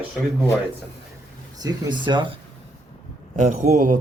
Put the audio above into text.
Що відбувається? В цих місцях холод.